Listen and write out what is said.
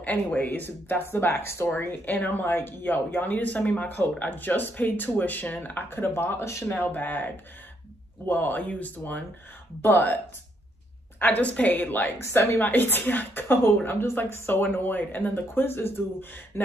Anyways, that's the backstory. And I'm like, yo, y'all need to send me my code. I just paid tuition. I could have bought a Chanel bag. Well, I used one, but I just paid, like, send me my ATI code. I'm just like so annoyed. And then the quiz is due